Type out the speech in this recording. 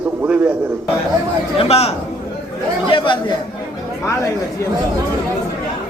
உதவியாக இருக்கும். ஏம்பா விஜயபாரதி மாலை.